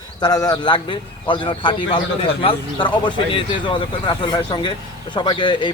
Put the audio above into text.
যারা যারা লাগবে অরিজিনাল খাঁটি মাল, ফ্রেশ মাল, তারা অবশ্যই নিয়ে যেতে যোগাযোগ করবেন আসল ভাইয়ের সঙ্গে। সবাইকে এই।